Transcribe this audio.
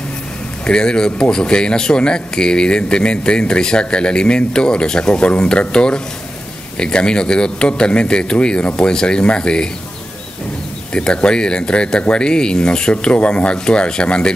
Criadero de pollos que hay en la zona, que evidentemente entra y saca el alimento, lo sacó con un tractor, el camino quedó totalmente destruido, no pueden salir más de Tacuarí, de la entrada de Tacuarí, y nosotros vamos a actuar. Ya mandé